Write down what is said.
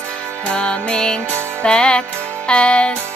Coming back as